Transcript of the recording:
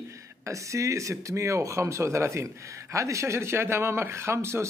ال C 635. هذه الشاشة اللي تشاهدها أمامك.